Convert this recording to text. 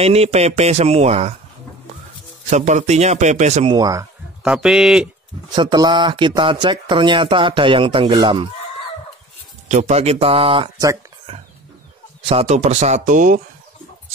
Ini PP semua. Sepertinya PP semua. Tapi setelah kita cek ternyata ada yang tenggelam. Coba kita cek satu persatu.